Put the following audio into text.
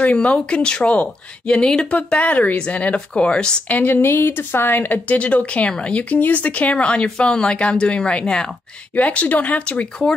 Remote control. You need to put batteries in it, of course, and you need to find a digital camera. You can use the camera on your phone like I'm doing right now. You actually don't have to record.